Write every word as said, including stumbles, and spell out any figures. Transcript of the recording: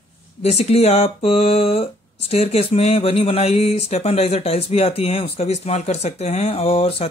Basically आप staircase में बनी बनाई step and riser tiles भी आती हैं, उसका भी इस्तेमाल कर सकते हैं और साथ।